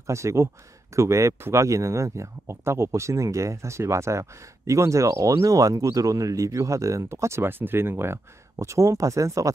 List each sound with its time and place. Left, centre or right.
0.0 s speech: right